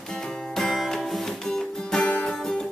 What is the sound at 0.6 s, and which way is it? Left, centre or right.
Music, centre.